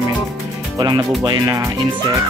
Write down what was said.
Walang nabubuhay na insect.